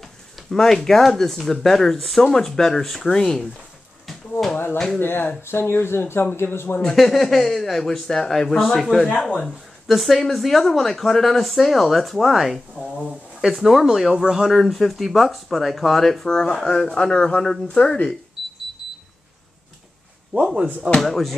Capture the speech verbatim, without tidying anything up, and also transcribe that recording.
My God, this is a better, so much better screen. Oh, I like that. Send yours in and tell them to give us one like that. I wish that, I wish they How much was could. that one? The same as the other one. I caught it on a sale. That's why. Oh. It's normally over a hundred and fifty bucks, but I caught it for uh, under a hundred and thirty. What was, oh, that was